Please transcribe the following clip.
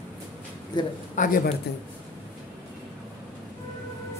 फिर आगे बढ़ते हैं।